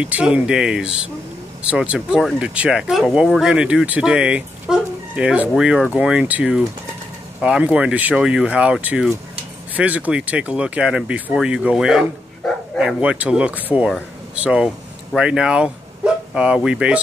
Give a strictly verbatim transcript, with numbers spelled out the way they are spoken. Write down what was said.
eighteen days. So it's important to check. But what we're gonna do today is we are going to, I'm going to show you how to physically take a look at them before you go in and what to look for. So right now, uh, we basically